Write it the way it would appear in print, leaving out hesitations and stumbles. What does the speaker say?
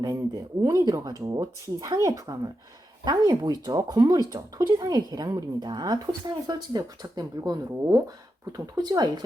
Land. On이 들어가죠. 지상의 부가물. 땅 위에 뭐 있죠? 건물 있죠. 토지상의 개량물입니다. 토지상에 설치되어 부착된 물건으로 보통 토지와 일체.